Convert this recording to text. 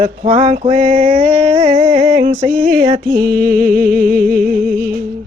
กควางเคว้งเสียที